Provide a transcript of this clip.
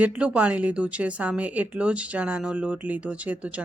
જેટલું પાણી લીધું છે સામે એટલો જ ચણાનો લોટ લીધો છે. તો